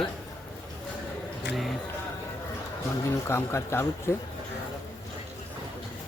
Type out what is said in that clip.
અને મંદિરનું કામકાજ ચાલુ જ છે.